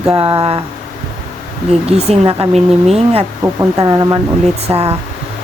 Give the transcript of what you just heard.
Gigising na kami ni Ming at pupunta na naman ulit sa